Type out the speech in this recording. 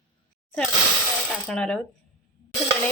चण्याची डाळ टाकणार आहोत. धणे.